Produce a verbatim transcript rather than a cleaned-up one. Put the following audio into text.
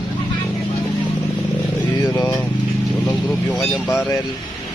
Ayun o. Walang groove yung kanyang barrel.